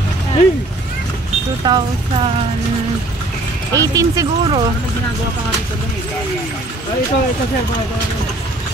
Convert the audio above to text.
2018 siguro. May ginagawa pa nga dito dun eh. Ito sir, bago.